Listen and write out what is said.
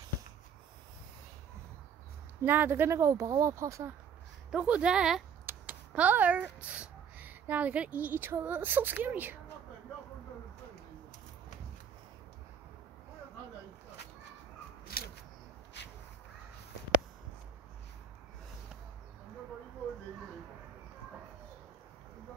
Nah, they're gonna go ball pasta. Don't go there. Parts. Nah, they're gonna eat each other. It's so scary.